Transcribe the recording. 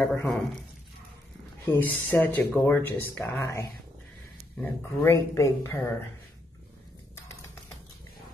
Home. He's such a gorgeous guy and a great big purr.